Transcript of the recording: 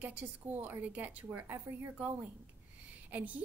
Get to school or to get to wherever you're going. And he